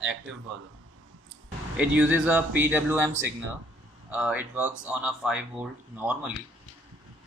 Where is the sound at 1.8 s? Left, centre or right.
Centre.